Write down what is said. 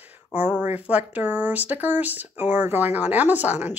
or reflector stickers, or going on Amazon and